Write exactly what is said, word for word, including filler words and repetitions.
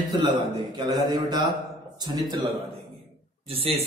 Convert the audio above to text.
लगा देंगे। क्या लगा देंगे बेटा? छनित्र लगा देंगे, जिसे।